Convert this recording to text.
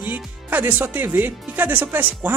E cadê sua TV? E cadê seu PS4?